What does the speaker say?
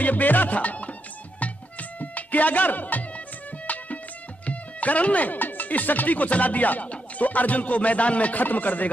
ये बेरा था कि अगर कर्ण ने इस शक्ति को चला दिया तो अर्जुन को मैदान में खत्म कर देगा।